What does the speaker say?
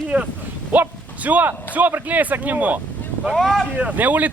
Оп, все, все, приклейся к нему. Не улетай.